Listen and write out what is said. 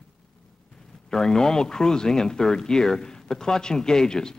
During normal cruising in third gear, the clutch engages.